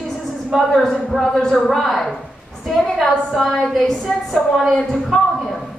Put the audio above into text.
Jesus' mothers and brothers arrived. Standing outside, they sent someone in to call him.